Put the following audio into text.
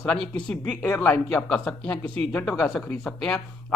नहीं, किसी भी एयरलाइन की आप कर सकते हैं, किसी एजेंट वगैरह से खरीद सकते हैं।